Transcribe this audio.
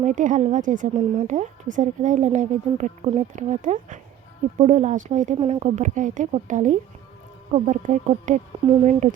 అయితే హల్వా చేసామన్నమాట. చూసారు కదా, ఇలా నైవేద్యం పెట్టుకున్న తర్వాత ఇప్పుడు లాస్ట్లో అయితే మనం కొబ్బరికాయ అయితే కొట్టాలి. కొబ్బరికాయ కొట్టే మూమెంట్.